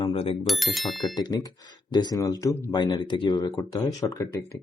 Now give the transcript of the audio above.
আমরা দেখব একটা shortcut technique, decimal two বাইনারিতে কিভাবে করতে হয় শর্টকাট টেকনিক।